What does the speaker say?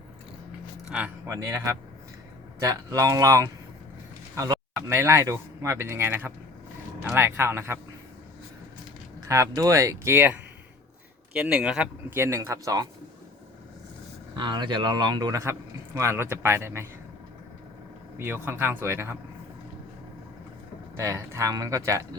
อ่ะวันนี้นะครับ จะลองเอารถขับในไร่ดูว่าเป็นยังไงนะครับ ไร่ข้าวนะครับ ขับด้วยเกียร์ หนึ่งนะครับ เกียร์หนึ่งขับสอง เราจะลองดูนะครับ ว่ารถจะไปได้ไหม วิวค่อนข้างสวยนะครับ แต่ทางมันก็จะ